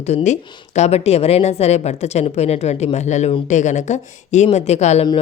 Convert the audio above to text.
కాబట్టి ఎవరైనా సరే భర్త చనిపోయినటువంటి మహిళలు ఉంటే గనక ఈ మధ్యకాలంలో.